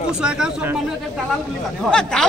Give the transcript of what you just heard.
চব মানুহে দালাল বুলি জানে।